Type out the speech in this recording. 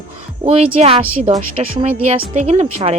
ওই যে আসি 10টার সময় দিয়ে আসতে গেলাম, সাড়ে